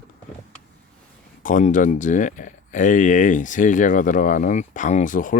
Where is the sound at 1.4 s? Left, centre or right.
Left.